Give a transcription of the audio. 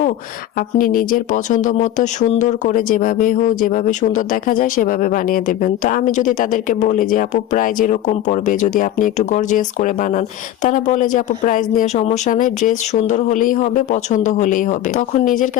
আপনি নিজের পছন্দ মতো সুন্দর করে যেভাবে হোক, যেভাবে সুন্দর দেখা যায় সেভাবে বানিয়ে দেবেন। তো আমি যদি তাদেরকে বলি যে আপু প্রাইস এরকম পড়বে, যদি আপনি একটু গর্জিয়াস করে বানান, তারা বলে যে আপু প্রাইস নিয়ে সমস্যা নেই, ড্রেস সুন্দর হলেই হবে, পছন্দ হলেই হবে। তখন নিজের